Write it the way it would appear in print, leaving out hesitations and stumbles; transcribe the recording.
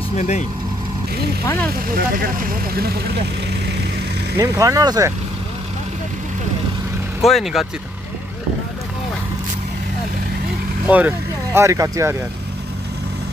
इसमें नहीं। नीम खाना। नीम खाने वाला से कोई नहीं काची तो। और आ रही काची, आ रही, आ रही।